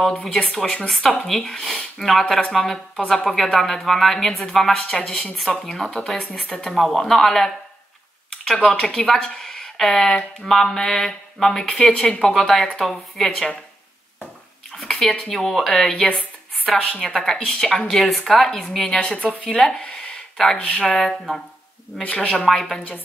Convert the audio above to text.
28 stopni. No a teraz mamy pozapowiadane między 12 a 10 stopni. No to to jest niestety mało. No ale czego oczekiwać? Mamy kwiecień, pogoda, jak to wiecie, w kwietniu jest strasznie taka iście angielska i zmienia się co chwilę. Także no, myślę, że maj będzie.